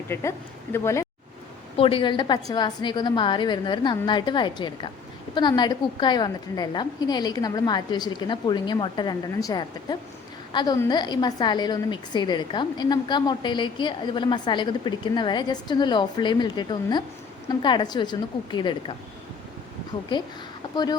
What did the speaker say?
ഇട്ടിട്ട് ഇതുപോലെ പൊടികളുടെ പച്ചവാസനയൊക്കെ ഒന്ന് മാറി വരുന്നവരെ നന്നായിട്ട് വഴറ്റിയെടുക്കാം. ഇപ്പോൾ നന്നായിട്ട് കുക്കായി വന്നിട്ടുണ്ട് എല്ലാം. ഇനി അതിലേക്ക് നമ്മൾ മാറ്റി വെച്ചിരിക്കുന്ന പുഴുങ്ങിയ മുട്ട രണ്ടെണ്ണം ചേർത്തിട്ട് അതൊന്ന് ഈ മസാലയിലൊന്ന് മിക്സ് ചെയ്തെടുക്കാം. ഇനി നമുക്ക് ആ മുട്ടയിലേക്ക് ഇതുപോലെ മസാലയൊക്കെ ഒന്ന് പിടിക്കുന്നവരെ ജസ്റ്റ് ഒന്ന് ലോ ഫ്ലെയിമിലിട്ടിട്ട് ഒന്ന് നമുക്ക് അടച്ചു വെച്ചൊന്ന് കുക്ക് ചെയ്തെടുക്കാം. ഓക്കെ, അപ്പോൾ ഒരു